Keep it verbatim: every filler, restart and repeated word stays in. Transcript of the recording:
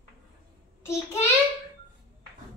ठीक है।